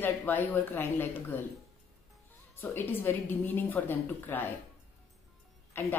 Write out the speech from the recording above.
That why you are crying like a girl. So it is very demeaning for them to cry. And